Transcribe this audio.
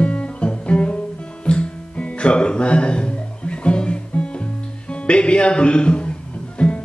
Trouble of mine. Baby, I'm blue.